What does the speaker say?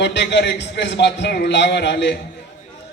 Gotekar express मात्र रुळावर आले.